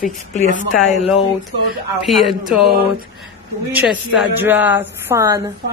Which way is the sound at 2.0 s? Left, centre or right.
Centre.